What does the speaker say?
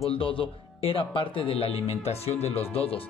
Dodo era parte de la alimentación de los dodos.